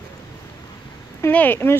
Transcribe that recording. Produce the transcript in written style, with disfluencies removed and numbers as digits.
Nee, mijn